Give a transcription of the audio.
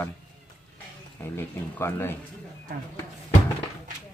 ให้เลขวิ่งก่อนเลย ค่ะ